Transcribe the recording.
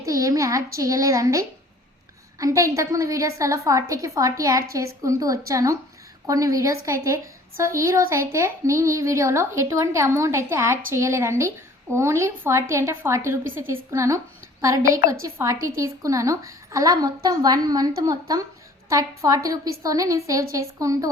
అయితే ఏమీ యాడ్ చేయలేదండి. అంటే ఇంతకుముందు వీడియోస్లలో 40కి 40 యాడ్ చేసుకుంటూ వచ్చాను కొన్ని వీడియోస్కి అయితే. సో ఈ రోజు అయితే నేను ఈ వీడియోలో ఎటువంటి అమౌంట్ అయితే యాడ్ చేయలేదండి. ఓన్లీ 40 అంటే 40 రూపీస్ తీసుకున్నాను. పర్ డేకి వచ్చి 40 తీసుకున్నాను. అలా మొత్తం వన్ మంత్ మొత్తం 40 రూపీస్తోనే నేను సేవ్ చేసుకుంటూ.